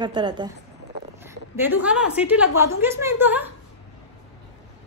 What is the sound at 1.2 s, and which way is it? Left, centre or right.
A woman's voice, centre.